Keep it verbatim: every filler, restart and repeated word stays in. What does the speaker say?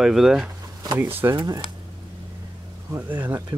Over there, I think it's there, isn't it? Right there, that pin.